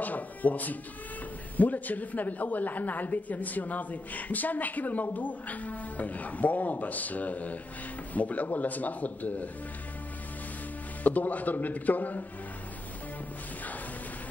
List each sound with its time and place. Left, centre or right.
0.0 s music: left
1.6 s a woman's voice: left
11.1 s a woman's voice: left